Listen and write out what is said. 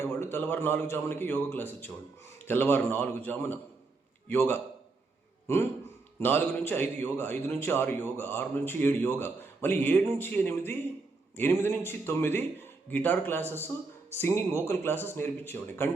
వాళ్ళు తెల్లవారు 4 జామునకి యోగా క్లాస్ వచ్చేవాళ్ళు. తెల్లవారు 4 జామున యోగా, 4 నుంచి 5 యోగా, 5 నుంచి 6 యోగా, 6 నుంచి 7 యోగా, మళ్ళీ 7 నుంచి 8, 8 నుంచి 9 guitar classes, singing vocal classes నేర్పించేవాడిని.